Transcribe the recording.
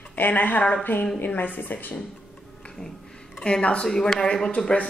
And I had a lot of pain in my C-section. Okay. And also you were not able to breastfeed.